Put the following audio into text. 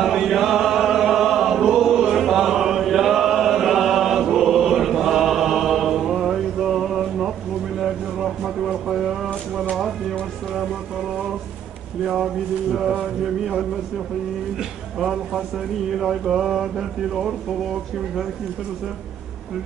يا رب ارحم، يا رب ارحم. وأيضا نطلب من أجل الرحمة والحياة والعافية والسلام والخلاص لعبيد الله جميع المسيحيين الحسني العبادة الأرثوذكس والكنيسة.